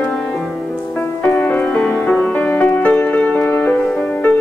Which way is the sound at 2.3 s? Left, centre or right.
Left.